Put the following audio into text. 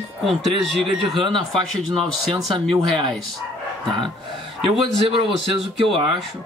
Com 3 GB de RAM na faixa de 900 a 1.000 reais, tá? Eu vou dizer para vocês o que eu acho.